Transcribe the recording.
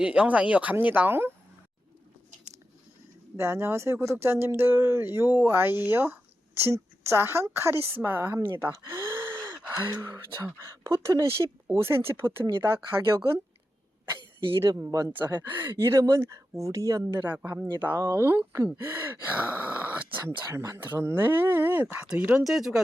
영상 이어갑니다. 네, 안녕하세요 구독자님들. 요 아이요 진짜 한 카리스마 합니다. 아유, 저 포트는 15cm 포트입니다. 가격은 이름 먼저. 이름은 우리연느라고 합니다. 참 잘 만들었네. 나도 이런 재주가.